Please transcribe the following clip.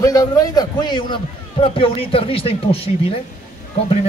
Venga, venga qui, proprio un'intervista impossibile. Complimenti.